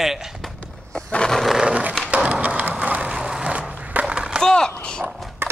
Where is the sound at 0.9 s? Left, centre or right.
Centre.